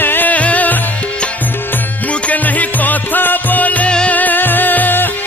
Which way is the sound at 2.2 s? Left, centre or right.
Left.